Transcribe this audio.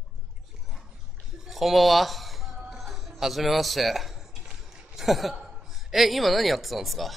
こんばんは。はじめまして。え、今何やってたんですか？